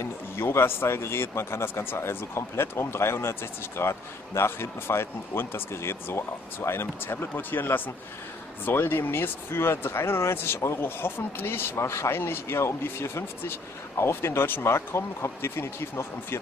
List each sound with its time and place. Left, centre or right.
0.0 s speech: left